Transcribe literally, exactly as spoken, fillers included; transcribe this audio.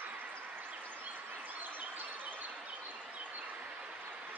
(no speech)